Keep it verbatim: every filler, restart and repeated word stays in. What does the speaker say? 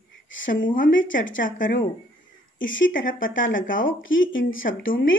समूह में चर्चा करो। इसी तरह पता लगाओ कि इन शब्दों में।